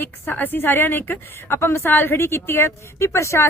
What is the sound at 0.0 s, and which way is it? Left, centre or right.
A woman's voice, left.